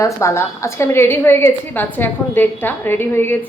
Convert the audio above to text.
বালা। আজকে আমি রেডি হয়ে গেছি, বাচ্চা এখন 1:30, রেডি হয়ে গেছি।